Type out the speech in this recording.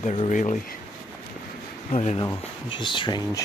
Really. I don't know, just strange.